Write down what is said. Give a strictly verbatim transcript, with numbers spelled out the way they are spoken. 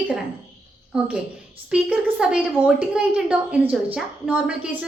സ്പീക്കറാണ്. Okay, സ്പീക്കർക്ക് സഭയിൽ voting right ഉണ്ടോ എന്ന് ചോദിച്ചാൽ നോർമൽ കേസിൽ.